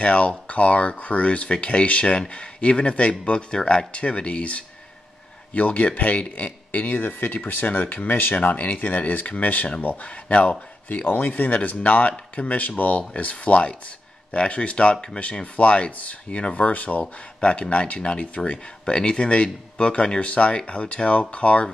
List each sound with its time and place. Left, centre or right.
0.0 s speech: left
11.1 s speech: left